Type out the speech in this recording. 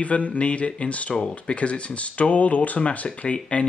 Even need it installed because it's installed automatically anyway.